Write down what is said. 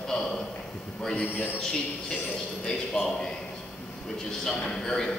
Hub, where you get cheap tickets to baseball games, which is something very